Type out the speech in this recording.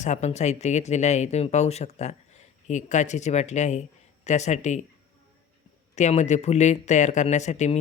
आपण साहित्य घेतलेलं आहे, तुम्ही पाहू शकता. ही काचेची बाटली आहे, त्यासाठी त्यामध्ये फुले तयार करण्यासाठी मी.